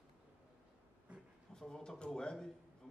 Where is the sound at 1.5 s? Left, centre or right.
Centre.